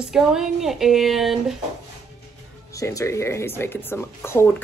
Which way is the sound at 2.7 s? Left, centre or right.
Centre.